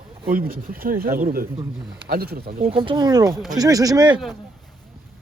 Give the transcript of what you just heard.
어디 붙였어? 천천히. 아, 무릎. 안 다쳤어. 오, 깜짝 놀래라. 조심해, 조심해.